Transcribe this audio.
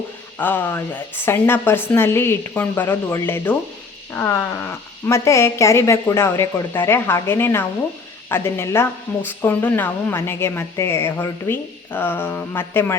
ಸಣ್ಣ ಪರ್ಸ್ನಲ್ಲಿ ಇಟ್ಕೊಂಡು ಬರೋದು ಒಳ್ಳೆಯದು. ಮತ್ತು ಕ್ಯಾರಿ ಬ್ಯಾಗ್ ಕೂಡ ಅವರೇ ಕೊಡ್ತಾರೆ. ಹಾಗೆಯೇ ನಾವು ಅದನ್ನೆಲ್ಲ ಮುಗಿಸ್ಕೊಂಡು ನಾವು ಮನೆಗೆ ಮತ್ತೆ ಹೊರಟ್ವಿ. ಮತ್ತೆ ಮಳೆ.